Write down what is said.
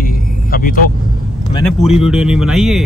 अभी तो मैंने पूरी वीडियो नहीं बनाई है।